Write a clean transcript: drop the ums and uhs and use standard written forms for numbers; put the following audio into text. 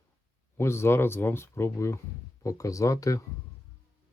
Ось зараз вам спробую показати.